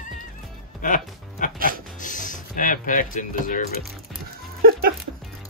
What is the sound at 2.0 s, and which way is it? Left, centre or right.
Speech, left.